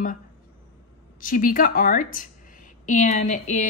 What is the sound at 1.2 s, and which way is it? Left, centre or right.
A woman's voice, left.